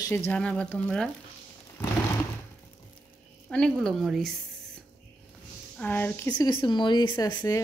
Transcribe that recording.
সে জানাবা তোমরা। অনেকগুলো মরিচ, আর কিছু কিছু মরিচ আছে।